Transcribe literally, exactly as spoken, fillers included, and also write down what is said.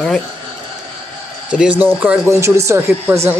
Alright, so there's no current going through the circuit presently.